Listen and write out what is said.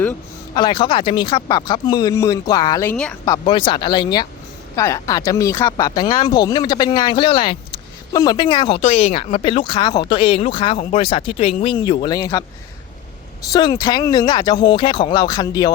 อะไรเขาก็อาจจะมีค่าปรับครับหมื่นหมื่นกว่าอะไรเงี้ยปรับบริษัทอะไรเงี้ยก็อาจจะมีค่าปรับแต่งานผมเนี่ยมันจะเป็นงานเขาเรียกอะไร มันเหมือนเป็นงานของตัวเองอ่ะมันเป็นลูกค้าของตัวเอง ลูกค้าของบริษัทที่ตัวเองวิ่งอยู่อะไรเงี้ยครับ ซึ่งแท้งหนึ่งก็อาจจะโฮแค่ของเราคันเดียว